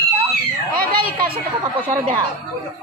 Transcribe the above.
এই কার সাথে কথা কইছ? দেখা।